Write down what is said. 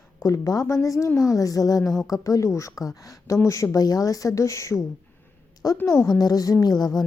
Кульбаба не знімала зеленого капелюшка, тому що боялася дощу. Одного не розуміла вона.